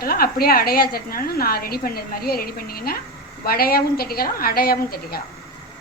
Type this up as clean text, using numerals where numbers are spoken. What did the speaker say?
அப்படியே அடையாக தட்டினாலும் நான் ரெடி பண்ணது மாதிரியே ரெடி பண்ணிங்கன்னா வடையாகவும் தட்டிக்கலாம், அடையாகவும் தட்டிக்கலாம்.